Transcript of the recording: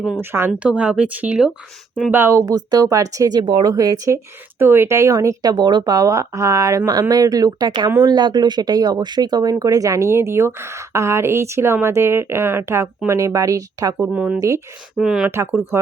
এবং শান্তভাবে ছিল, বা ও বুঝতেও পারছে যে বড় হয়েছে, তো এটাই অনেকটা বড় পাওয়া। আর মামের লুকটা কেমন লাগলো সেটাই অবশ্যই কমেন্ট করে জানিয়ে দিও। আর এই ছিল আমাদের মানে বাড়ির ঠাকুর মন্দির, ঠাকুর ঘর।